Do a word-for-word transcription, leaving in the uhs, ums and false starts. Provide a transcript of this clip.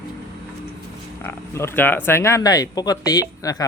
อ่ารถก็ใช้งานได้ปกตินะครับ